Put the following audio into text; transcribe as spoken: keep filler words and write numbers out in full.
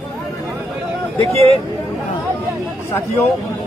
देखिए साथियों।